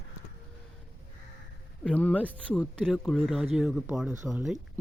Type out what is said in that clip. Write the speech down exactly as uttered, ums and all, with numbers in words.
பிரம்ம சூத்திர குழு ராஜயோக பாடசாலை.